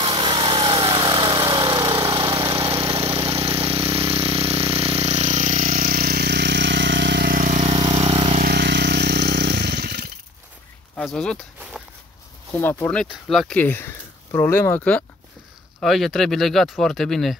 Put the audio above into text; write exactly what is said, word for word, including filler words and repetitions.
Ați văzut cum a pornit la cheie? Problema că aici trebuie legat foarte bine.